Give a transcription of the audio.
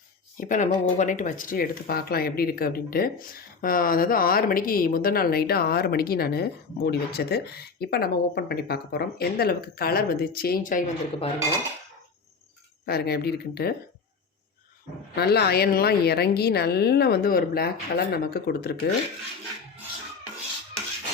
இப்போ நம்ம over night வச்சுட்டு எடுத்து பார்க்கலாம் எப்படி இருக்குது அப்படின்ட்டு. அதாவது 6 மணிக்கு, முதல் நாள் நைட்டு 6 மணிக்கு நான் மூடி வச்சது. இப்போ நம்ம ஓப்பன் பண்ணி பார்க்க போகிறோம். எந்த அளவுக்கு கலர் வந்து சேஞ்ச் ஆகி வந்திருக்கு பாருங்கள். பாருங்கள் எப்படி இருக்குன்ட்டு. நல்லா அயன்லாம் இறங்கி நல்லா வந்து ஒரு பிளாக் கலர் நமக்கு கொடுத்துருக்கு.